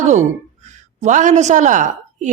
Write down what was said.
ಹಾಗೂ ವಾಹನ ಸಾಲ.